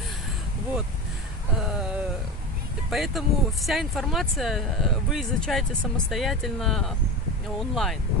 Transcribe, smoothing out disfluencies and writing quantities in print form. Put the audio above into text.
Вот. Поэтому вся информация вы изучаете самостоятельно онлайн.